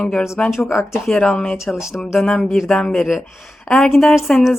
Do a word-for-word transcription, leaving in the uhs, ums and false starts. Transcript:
Gidiyoruz. Ben çok aktif yer almaya çalıştım dönem birden beri. Eğer giderseniz.